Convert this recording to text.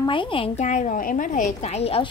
Mấy ngàn chai rồi, em nói thiệt, tại vì ở.